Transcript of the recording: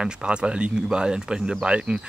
Spaß, weil da liegen überall entsprechende Balken.